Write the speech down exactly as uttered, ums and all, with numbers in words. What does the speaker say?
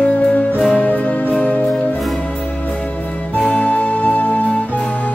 (no speech)